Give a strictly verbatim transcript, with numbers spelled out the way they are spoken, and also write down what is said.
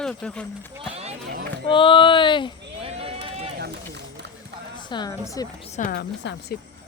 หลุดไปคน โอ้ย สามสิบสามสามสิบ